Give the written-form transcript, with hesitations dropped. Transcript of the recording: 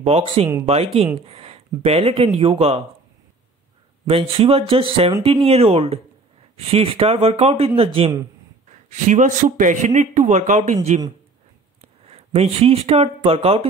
Boxing, biking, ballet and yoga. When she was just 17 years old, she started workout in the gym. She was so passionate to work out in gym. When she started workout